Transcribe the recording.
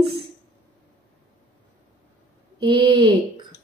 एक।